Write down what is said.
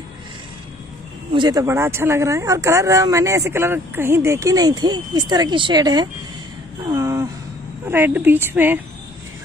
मुझे तो बड़ा अच्छा लग रहा है। और कलर मैंने ऐसे कलर कहीं देखी नहीं थी, इस तरह की शेड है, रेड बीच में।